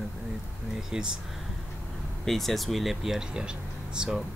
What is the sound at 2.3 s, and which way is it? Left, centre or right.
Speech, centre.